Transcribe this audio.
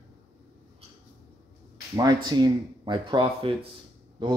My team, my profits, the whole